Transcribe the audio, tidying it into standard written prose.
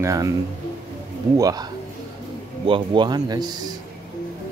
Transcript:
Dengan buah-buahan guys.